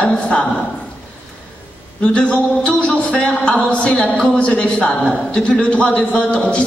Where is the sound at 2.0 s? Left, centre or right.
Left.